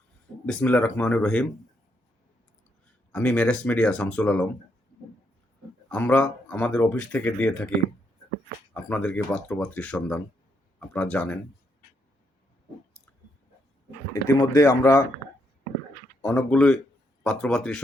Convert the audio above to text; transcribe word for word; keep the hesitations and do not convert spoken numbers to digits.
বিসমিল্লাহ রহমান রহিম। আমি marriage media Shamsul Alam. আমরা আমাদের অফিস থেকে দিয়ে থাকি আপনাদেরকে পাত্রপাত্রীর সন্ধান, আপনারা জানেন। ইতিমধ্যে আমরা অনেকগুলোই পাত্রপাত্রীর।